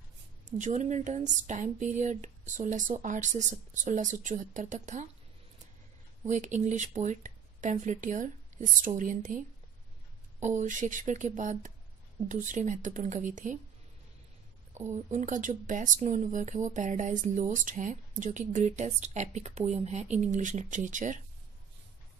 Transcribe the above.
John Milton's time period 1608 से 1674 तक था। वो एक English poet, पैम्फलेटियर, historian थे और शेक्सपियर के बाद दूसरे महत्वपूर्ण कवि थे। और उनका जो best known work है वो पैराडाइज लॉस्ट है, जो कि greatest epic poem है in English literature.